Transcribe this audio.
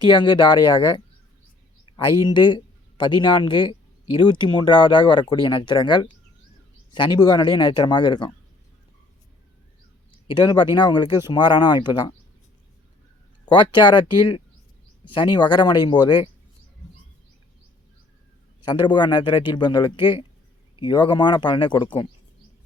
அங்கு தாரையாக 5, 14, 23வதாக வரக்கூடிய நட்சத்திரங்கள் சனி பகவானுடைய நட்சத்திரமாக இருக்கும். இது வந்து பார்த்திங்கன்னா உங்களுக்கு சுமாரான அமைப்பு தான். கோச்சாரத்தில் சனி வகரமடையும் போது சந்திரபகவான் நட்சத்திரத்தில் பிறந்தவர்களுக்கு யோகமான பலனை கொடுக்கும்.